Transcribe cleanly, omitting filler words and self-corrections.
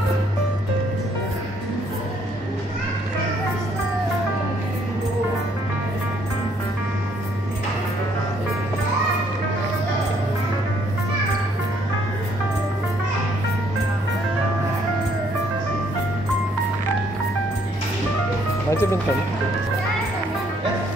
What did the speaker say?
来这边等。